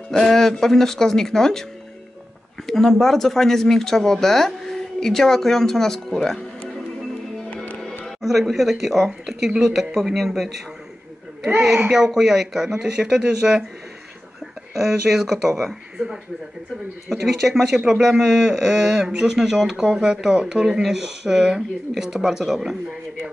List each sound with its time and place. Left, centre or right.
0.1 s speech: centre
8.2 s speech: centre
11.9 s speech: centre
14.7 s speech: centre